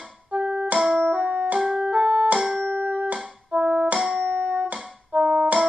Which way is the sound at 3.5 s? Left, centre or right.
Right.